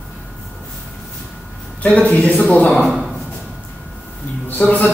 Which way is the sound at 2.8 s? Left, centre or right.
Centre.